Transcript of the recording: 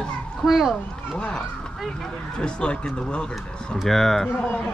Quail. Wow. Just like in the wilderness. Huh? Yeah.